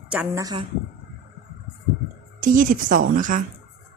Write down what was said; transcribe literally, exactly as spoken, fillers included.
จันทร์นะคะ ที่ ยี่สิบสอง นะคะ